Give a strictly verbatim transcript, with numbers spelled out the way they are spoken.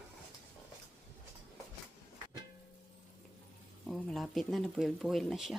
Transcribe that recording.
Oh, malapit na. Na-boil-boil na siya.